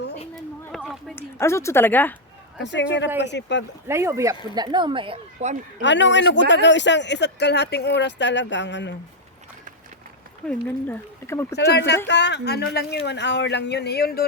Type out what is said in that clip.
Tingnan mo nga. Oo, pwede. Alas 8 talaga. Kasi ang hirap kasi pag Layo ba pud na no? May kuan. Anong ano ko taga isa't kalahating oras talaga ang ano. Ay, ang ganda. Ay, ka Sa magpicture Larnaca, ano lang yun, 1 hour lang yun eh. Yun doon.